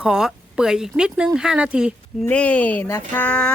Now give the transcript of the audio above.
ขอเปื่อยอีกนิดนึง 5 นาที นี่นะคะ